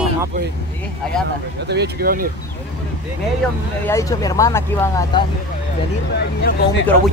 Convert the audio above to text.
Ah, pues. Sí, allá anda. Ya te había dicho que iba a venir. Medio me había dicho mi hermana que iban a venir, pero ahí vinieron con un microbús.